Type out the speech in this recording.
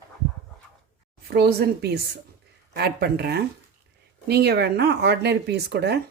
Frozen piece add பண்ணுறேன். நீங்கள் வேணால் ஆர்டினரி பீஸ் கூட.